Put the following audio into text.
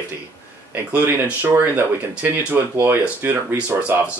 Including ensuring that we continue to employ a student resource officer.